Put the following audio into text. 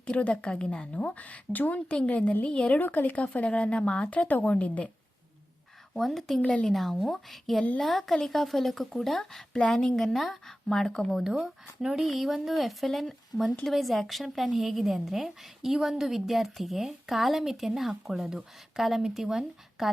ಇರೋದಕ್ಕಾಗಿ ನಾನು ಜೂನ್ ತಿಂಗಳಿನಲ್ಲಿ ಎರಡು ಕಲಿಕಾ ಫಲಗಳನ್ನು ಮಾತ್ರ ತಗೊಂಡಿದ್ದೆ. ಒಂದು ತಿಂಗಳಲ್ಲಿ ನಾವು ಎಲ್ಲ ಕಲಿಕಾ ಫಲಕ್ಕೂ ಕೂಡ ಪ್ಲ್ಯಾನಿಂಗನ್ನು ಮಾಡ್ಕೋಬೋದು. ನೋಡಿ, ಈ ಒಂದು FLN monthly wise action plan ಹೇಗಿದೆ ಅಂದರೆ, ಈ ಒಂದು ವಿದ್ಯಾರ್ಥಿಗೆ ಕಾಲಮಿತಿಯನ್ನು ಹಾಕ್ಕೊಳ್ಳೋದು, ಕಾಲಮಿತಿ 1.